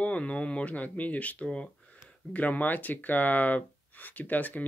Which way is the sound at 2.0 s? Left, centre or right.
Left.